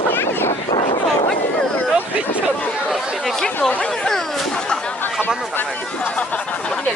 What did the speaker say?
結構覚えてる。カバンの中に。